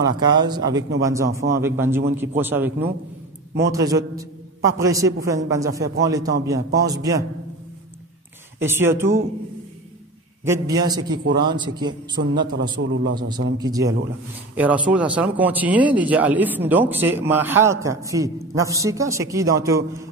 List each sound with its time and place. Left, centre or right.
0.2 s speech: centre
8.5 s speech: centre
10.4 s speech: centre
12.4 s a man's voice: right
13.6 s speech: centre